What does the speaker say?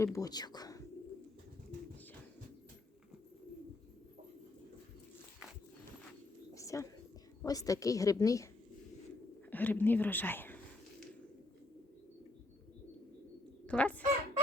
Грибочок. Все. Ось такий грибний врожай. Клас!